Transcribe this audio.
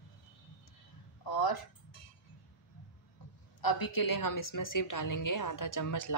और अभी के लिए हम इसमें सिर्फ डालेंगे आधा चम्मच।